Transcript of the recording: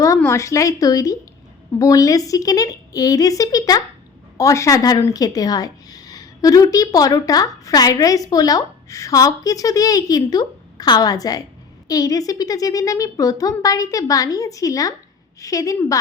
মশলায় তৈরি বোনলেস চিকেনের এই রেসিপিটা অসাধারণ খেতে হয়। রুটি, পরোটা, ফ্রাইড রাইস, পোলাও সব কিছু দিয়েই কিন্তু খাওয়া যায়। এই রেসিপিটা যেদিন আমি প্রথম বাড়িতে বানিয়েছিলাম সেদিন।